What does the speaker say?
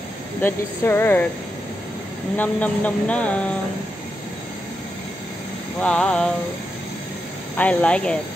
The dessert. Num num num num. Wow. I like it.